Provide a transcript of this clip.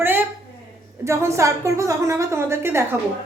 পরে যখন সার্ভ করবো তখন আবার তোমাদেরকে দেখাবো।